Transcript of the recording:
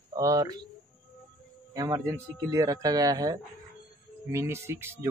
और इमरजेंसी के लिए रखा गया है मिनी 6 जो।